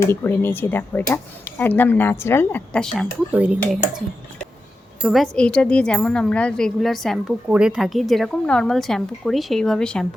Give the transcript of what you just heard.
করে নিয়েছি। দেখো এটা একদম ন্যাচারাল একটা শ্যাম্পু তৈরি হয়ে গেছে। তো ব্যাস এইটা দিয়ে যেমন আমরা রেগুলার শ্যাম্পু করে থাকি, যেরকম নর্মাল শ্যাম্পু করি সেইভাবে শ্যাম্পু।